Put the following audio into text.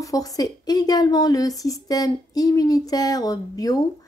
Renforcer également le système immunitaire bio.